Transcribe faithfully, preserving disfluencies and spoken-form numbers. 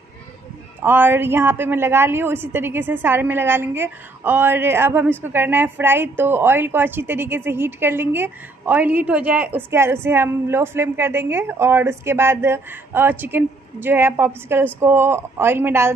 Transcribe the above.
और यहाँ पे मैं लगा ली हूँ, इसी तरीके से सारे में लगा लेंगे। और अब हम इसको करना है फ्राई, तो ऑयल को अच्छी तरीके से हीट कर लेंगे। ऑयल हीट हो जाए उसके बाद उसे हम लो फ्लेम कर देंगे। और उसके बाद चिकन जो है पॉप्सिकल उसको ऑयल में डाल।